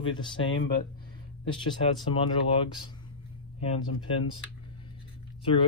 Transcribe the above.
Be the same, but this just had some underlugs and some pins through